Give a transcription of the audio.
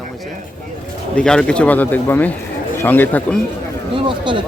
হয়েছে। দেখি আরও কিছু বাজার দেখবো আমি, সঙ্গেই থাকুন।